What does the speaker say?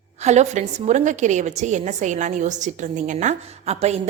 hello friends, முருங்கைக்கீரையை வச்சு என்ன செய்யலாம்னு யோசிச்சுட்டு இருந்தீங்கன்னா அப்போ இந்த